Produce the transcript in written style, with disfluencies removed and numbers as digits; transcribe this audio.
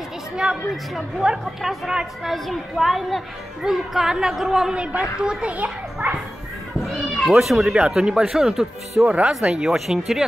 Здесь необычно горка прозрачная, зиплайн, вулкан огромный, батуты. В общем, ребят, он небольшой, но тут все разное и очень интересно.